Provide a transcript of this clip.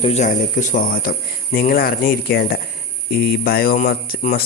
ചാനലിലേക്ക് സ്വാഗതം. നിങ്ങൾ അറിഞ്ഞിരിക്കേണ്ട ഈ ബയോമസ്.